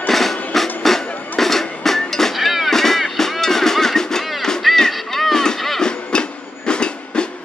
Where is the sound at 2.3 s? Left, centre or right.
Centre.